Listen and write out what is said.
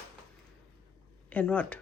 And what?